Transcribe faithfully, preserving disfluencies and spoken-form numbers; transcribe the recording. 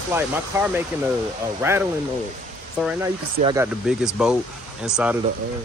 Like my car making a, a rattling noise. So right now you can see I got the biggest bolt inside of the uh,